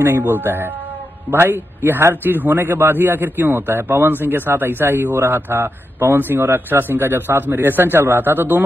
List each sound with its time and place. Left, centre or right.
0.2 s speech: right